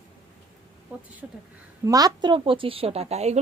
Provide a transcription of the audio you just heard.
2500 টাকা। মাত্র 2500 টাকা। এগুলো।